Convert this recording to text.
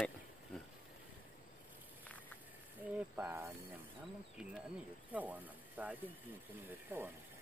เอ๊ะ ป๋าหยังนะ มันกิ๋นอันนี้เจ้าอะ หนังทรายที่มันกินเลยเจ้าอะ